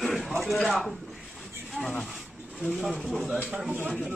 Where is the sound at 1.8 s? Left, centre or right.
Right.